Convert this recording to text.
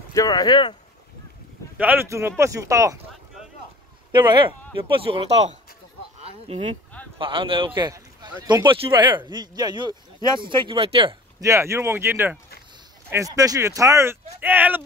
Get right here. Yeah, I just do bust you tao. Yeah, right here. You bust you tao. Mm-hmm. Okay. Don't bust you right here. He has to take you right there. Yeah, you don't want to get in there. And especially your tires. Yeah.